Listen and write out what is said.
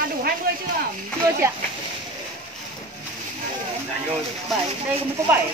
Đủ 20 chưa? Chưa chị ạ. 7, đây mới có 7.